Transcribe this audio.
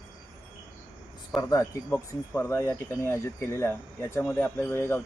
स्पर्धा, किकबॉक्सिंग स्पर्धा या ठिकाणी आयोजित केलेल्या. याच्यामध्ये आपल्या वेळेगाव.